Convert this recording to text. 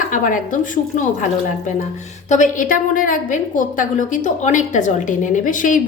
আবার একদম শুকনোও ভালো লাগবে না। তবে এটা মনে রাখবেন, কোপ্তাগুলো কিন্তু অনেকটা জল টেনে নেবে, সেই